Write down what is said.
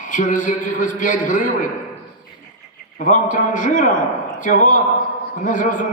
Через якихось 5 гривень. Вам, транжирам, цього не зрозуміти.